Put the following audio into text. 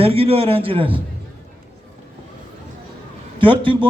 Sevgili öğrenciler, 4 yıl.